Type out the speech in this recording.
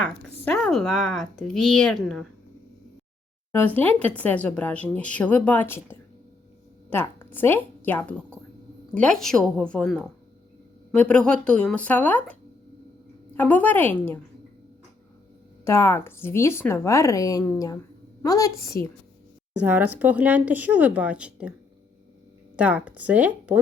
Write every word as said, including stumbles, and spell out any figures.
Так, салат, вірно. Розгляньте це зображення, що ви бачите? Так, це яблуко. Для чого воно? Ми приготуємо салат або варення? Так, звісно, варення. Молодці. Зараз погляньте, що ви бачите. Так, це